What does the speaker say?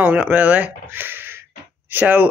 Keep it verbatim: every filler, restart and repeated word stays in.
Not really. So.